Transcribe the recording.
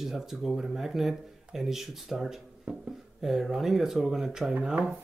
Just have to go with a magnet and it should start running. That's what we're gonna try now.